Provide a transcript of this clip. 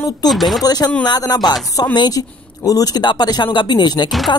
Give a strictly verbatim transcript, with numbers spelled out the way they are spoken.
Tudo bem, não tô deixando nada na base, somente o loot que dá pra deixar no gabinete, né? Que no caso